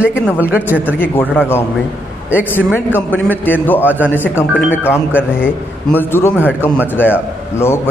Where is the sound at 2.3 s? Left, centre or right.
Centre.